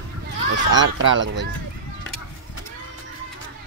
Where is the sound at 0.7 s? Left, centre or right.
Right.